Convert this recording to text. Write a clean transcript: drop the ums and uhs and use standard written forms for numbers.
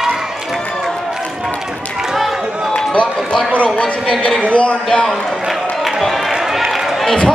Black Widow once again getting worn down. It's